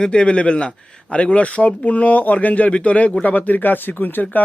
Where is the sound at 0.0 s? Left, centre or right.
Left.